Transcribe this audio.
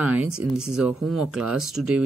Science, and this is our homework class. Today we